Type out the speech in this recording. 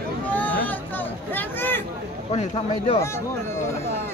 Kon hil thak mai dio.